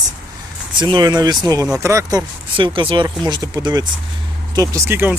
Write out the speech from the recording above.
Ціною навісного на трактор, ссылка зверху, можете подивитися. Тобто, скільки вам